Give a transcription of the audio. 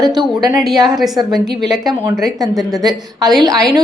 அடுத்து உடனடியாக ரிசர்வ் வங்கி விளக்கம் ஒன்றை தந்திருந்தது. அதில் 500